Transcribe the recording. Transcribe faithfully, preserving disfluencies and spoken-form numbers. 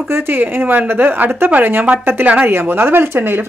നമുക്ക് വേണ്ടത് അടുത്ത പഴം ഞാൻ വട്ടത്തിലാണ് അരിയാൻ പോകുന്നത്. അത് വെളിച്ചെണ്ണയിൽ.